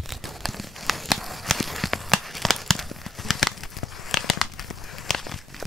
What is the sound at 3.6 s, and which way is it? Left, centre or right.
Crumpling, left.